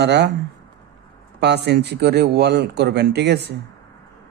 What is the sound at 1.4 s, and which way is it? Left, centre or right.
Speech, right.